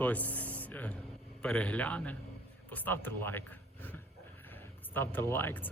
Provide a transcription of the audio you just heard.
Хтось перегляне, поставте лайк. Поставте лайк.